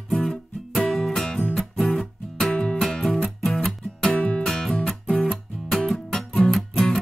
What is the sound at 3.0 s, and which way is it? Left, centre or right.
Music, centre.